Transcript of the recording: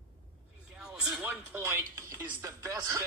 Dallas 1 point is the best.